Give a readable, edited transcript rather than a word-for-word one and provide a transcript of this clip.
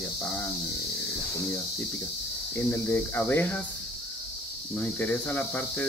Pan, las comidas típicas. En el de abejas nos interesa la parte.